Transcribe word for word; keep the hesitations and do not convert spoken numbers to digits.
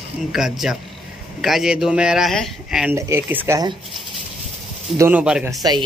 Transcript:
गजब। गाइस ये दो मेरा है एंड एक किसका है, दोनों बर्गर सही।